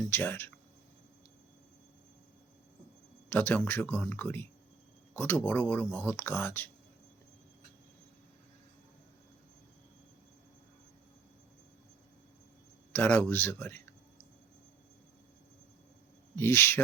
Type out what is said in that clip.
তাতে অংশগ্রহণ করি। কত বড় বড় মহৎ কাজ। তারা বুঝতে পারে। ঈশ্বর।